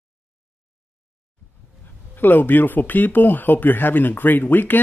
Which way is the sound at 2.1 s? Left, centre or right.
Left.